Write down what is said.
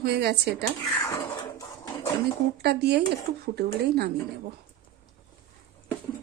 হয়ে গেছে এটা। আমি গুড়টা দিয়েই একটু ফুটে উঠলেই নামিয়ে নেব।